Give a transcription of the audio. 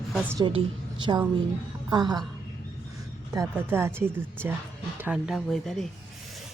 First ready, chowmein, আহা। তারপর তো আছেই দুধ চা, ঠান্ডা ওয়েদারে।